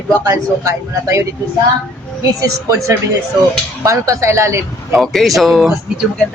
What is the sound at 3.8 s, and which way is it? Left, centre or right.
Speech, right.